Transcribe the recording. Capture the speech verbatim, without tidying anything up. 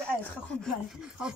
Ga goed bij. Ga.